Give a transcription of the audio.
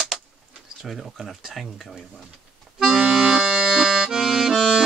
Let's do a little kind of tango-y one.